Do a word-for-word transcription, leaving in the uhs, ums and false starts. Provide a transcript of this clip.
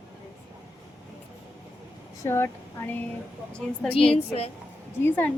Shirt आणि jeans तर jeans आहे. जीन्स.